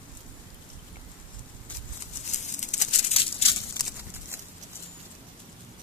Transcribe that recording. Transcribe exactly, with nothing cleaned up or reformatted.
(no speech)